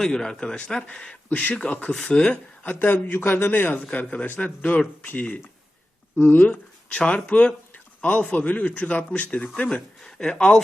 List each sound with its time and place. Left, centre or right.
0.0 s speech: centre
2.6 s a man's voice: left
10.0 s speech: centre